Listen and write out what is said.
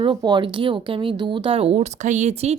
পর গিয়ে ওকে আমি দুধ আর ওটস খাইয়েছি।